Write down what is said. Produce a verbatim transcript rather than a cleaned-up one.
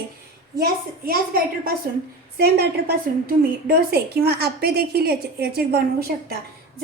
याच याच बॅटरपासून, सेम बॅटरपासून तुम्ही डोसे किंवा आप्पे देखील याचे याचे बनवू शकता.